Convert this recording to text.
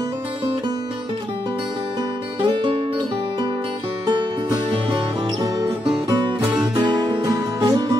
(no speech)